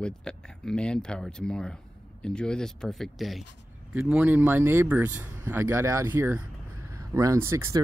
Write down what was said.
With manpower tomorrow. Enjoy this perfect day. Good morning, my neighbors. I got out here around 6:30.